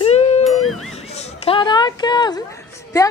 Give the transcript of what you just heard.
Caraca!